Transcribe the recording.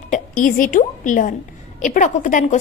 Easy to learn. ఇప్పుడు ఒక్కొక్క దానికి.